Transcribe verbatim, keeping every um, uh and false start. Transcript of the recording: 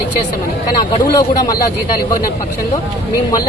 ఇచ్చేస్తామని. కానీ ఆ గడువులో కూడా మళ్ళీ జీతాలు ఇవ్వని పక్షంలో మేము మళ్ళీ.